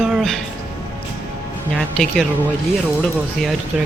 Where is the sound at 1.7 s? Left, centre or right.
Centre.